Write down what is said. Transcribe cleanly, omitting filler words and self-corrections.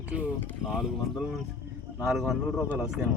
400 నుంచి 400 రూపాయలు వస్తాయి.